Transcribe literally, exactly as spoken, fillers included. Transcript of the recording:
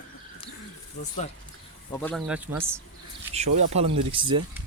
Dostlar, babadan kaçmaz. Şov yapalım dedik size.